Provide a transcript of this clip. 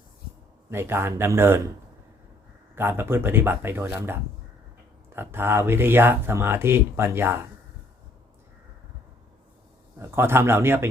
ในการดำเนิน การประพฤติปฏิบัติไปโดยลำดับ ศรัทธาวิริยะสมาธิปัญญา ข้อธรรมเหล่านี้เป็น